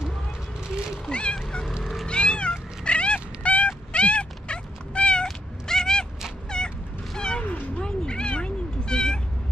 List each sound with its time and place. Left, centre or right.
1.0 s cat: left
2.8 s dog: left
3.6 s cat: left
6.5 s a sound: centre
7.2 s cat: left
7.4 s cat: left
7.8 s cat: left